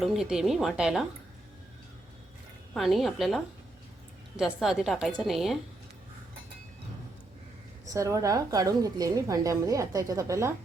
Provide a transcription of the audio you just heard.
काढून घेते मी वाटायला. पाणी आपल्याला जास्त आधी टाकायचं नाही आहे. सर्व डाळ काढून घेतली मी भांड्यामध्ये. आता याच्यात आपल्याला.